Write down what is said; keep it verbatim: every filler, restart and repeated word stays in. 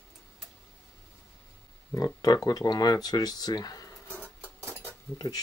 Вот так вот ломаются резцы. Это